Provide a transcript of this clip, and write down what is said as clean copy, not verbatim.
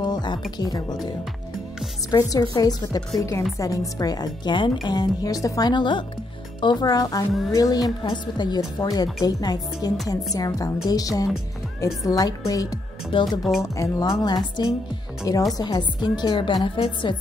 Applicator will do. Spritz your face with the pregame setting spray again, and here's the final look. Overall, I'm really impressed with the Youthforia Date Night Skin Tint Serum Foundation. It's lightweight, buildable, and long-lasting. It also has skincare benefits, so it's